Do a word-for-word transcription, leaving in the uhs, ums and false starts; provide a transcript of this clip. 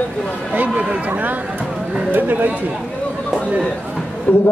Live break ஆயிடுச்சானா? Live break ஆயிடுச்சு.